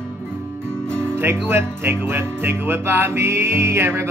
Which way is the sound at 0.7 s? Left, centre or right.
Centre.